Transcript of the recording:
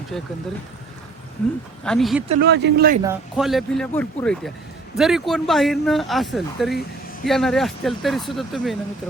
एकंदरीत. आणि ही तर लॉजिंगला आहे ना, खोल्या फिल्या भरपूर आहे त्या. जरी कोण बाहेरनं असेल तरी, येणारे असतील तरी सुद्धा तुम्ही ना मित्र.